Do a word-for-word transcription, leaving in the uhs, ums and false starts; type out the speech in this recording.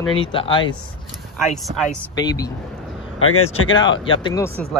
Underneath the ice. Ice, ice, baby. All right, guys, check it out. Ya tengo since like.